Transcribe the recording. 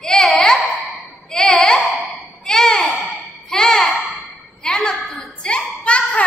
F A N, fan. Fan অর্থ হচ্ছে পাখা।